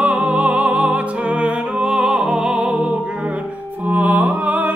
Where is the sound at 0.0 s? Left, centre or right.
Right.